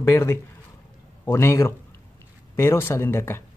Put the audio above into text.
Verde o negro, pero salen de acá.